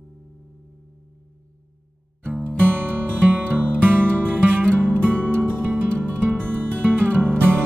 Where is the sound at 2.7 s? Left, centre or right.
Right.